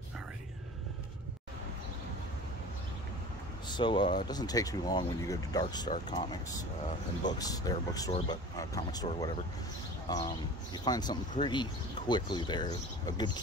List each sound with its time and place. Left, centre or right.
3.6 s speech: centre